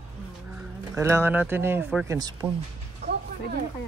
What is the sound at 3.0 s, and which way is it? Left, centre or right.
Music, right.